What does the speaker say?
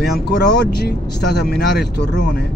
E ancora oggi state a menare il torrone?